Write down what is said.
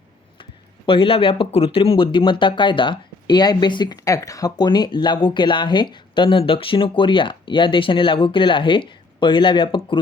पहिला व्यापक कृत्रिम बुद्धिमत्ता कायदा AI basic act हा कोणी लागू केला आहे? तर दक्षिण कोरिया या देशाने लागू केलेला आहे. पहिला व्यापक.